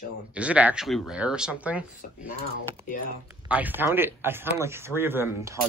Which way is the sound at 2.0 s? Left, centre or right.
Left.